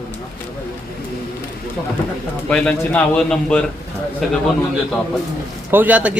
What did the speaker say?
बैलांची नावं, नंबर सगळं बनवून देतो आपण. फौजी, आता.